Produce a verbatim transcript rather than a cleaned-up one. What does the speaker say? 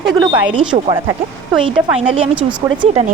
এগুলো বাইরেই শো করা থাকে। তো এইটা ফাইনালি আমি চুজ করেছি, এটা।